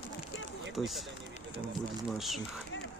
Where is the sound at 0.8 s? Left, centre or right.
Centre.